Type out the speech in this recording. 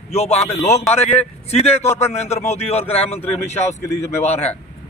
जो वहां पे लोग मारे गए, सीधे तौर पर नरेंद्र मोदी और गृह मंत्री अमित शाह उसके लिए जिम्मेवार है।